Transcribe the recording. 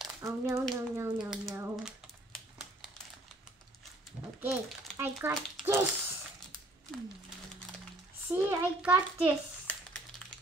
Oh no, no, no, no, no. Okay, I got this. See, I got this.